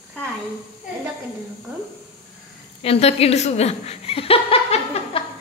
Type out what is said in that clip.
Hi, എന്തൊക്കെയുണ്ട് സുഖം? എന്തൊക്കെയുണ്ട് സുഖം?